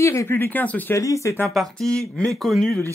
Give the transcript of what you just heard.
Républicain Socialiste est un parti méconnu de